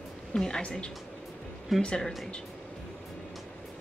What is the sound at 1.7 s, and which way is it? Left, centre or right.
Speech, centre.